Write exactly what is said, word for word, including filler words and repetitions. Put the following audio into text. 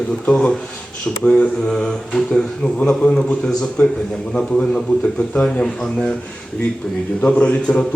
До того, щоб бути, ну, вона повинна бути запитанням, вона повинна бути питанням, а не відповіддю. Добра література.